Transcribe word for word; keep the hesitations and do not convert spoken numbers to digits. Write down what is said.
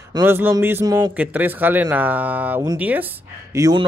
No es lo mismo que tres jalen a un diez y uno.